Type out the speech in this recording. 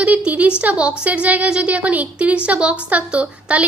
যদি 30টা বক্সের জায়গায় যদি এখন 31টা বক্স থাকতো, তাহলে।